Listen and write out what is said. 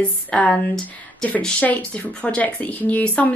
And different shapes, different projects that you can use. Some